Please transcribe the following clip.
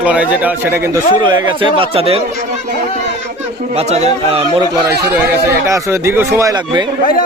লড়াই যেটা, সেটা কিন্তু শুরু হয়ে গেছে। বাচ্চাদের মোরগ লড়াই শুরু হয়ে গেছে। এটা আসলে দীর্ঘ সময় লাগবে।